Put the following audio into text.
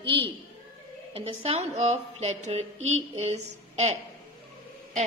E. And the sound of letter E is A. A.